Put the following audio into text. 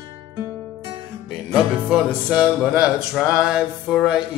Been up before the sun, but I try before I